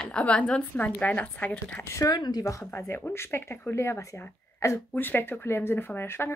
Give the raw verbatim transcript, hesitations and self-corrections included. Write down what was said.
Aber ansonsten waren die Weihnachtstage total schön und die Woche war sehr unspektakulär, was ja, also unspektakulär im Sinne von meiner Schwangerschaft.